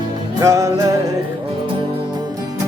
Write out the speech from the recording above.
Daleko.